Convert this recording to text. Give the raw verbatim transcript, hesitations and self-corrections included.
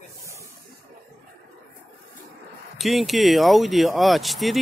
Кийинки Audi A четыре.